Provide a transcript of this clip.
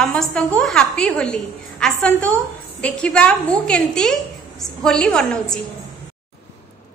ସମସ୍ତଙ୍କୁ ହାପି ହୋଲି। ଆସନ୍ତୁ ଦେଖିବା ମୁଁ କେମିତି ହୋଲି ବନଉଛି।